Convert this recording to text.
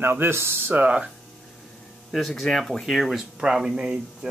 Now this example here was probably made